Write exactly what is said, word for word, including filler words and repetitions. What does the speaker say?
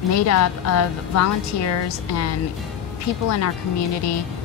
Made up of volunteers and people in our community.